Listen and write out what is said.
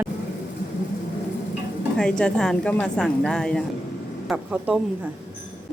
ใครจะทานก็มาสั่งได้นะคะ กับข้าวต้มค่ะ